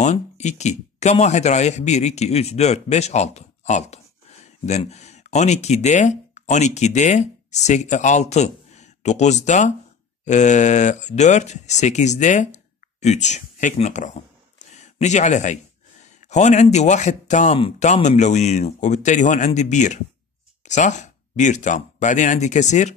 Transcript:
12. كم واحد رايح؟ Bir، 2، 3، 4، 5، 6. 6. إذن 12'de 12'de 6، 9'da 4، 8'de 3. هيك بنقرأهم. نيجي على هي، هون عندي واحد tam، tam ملونينه، وبالتالي هون عندي bir، صح؟ Bir tam. بعدين عندي كسر.